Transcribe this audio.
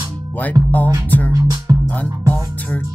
White altar, unaltered.